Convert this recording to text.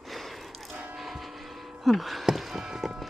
On.